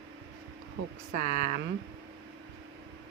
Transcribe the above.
63